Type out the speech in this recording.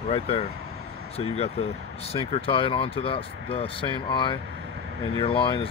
Right there. So you got the sinker tied onto the same eye, and your line is